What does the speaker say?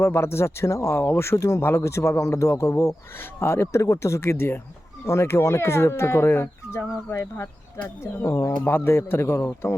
বাড়াতে চাচ্ছি না। অবশ্যই তুমি ভালো কিছু পাবে, আমরা দোয়া করব। আর ইফতারি করতেছো কি দিয়ে? অনেকে অনেক কিছু ইফতার করে। জামা পায়, ভাত টাত জামা। ও, ভাত দিয়ে ইফতারি করো। তেমন।